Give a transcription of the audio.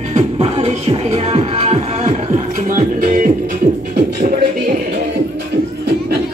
बारिश आया आसमान ने छोड़ दिए।